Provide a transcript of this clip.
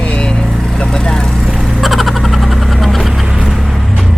Eh, alam mo na.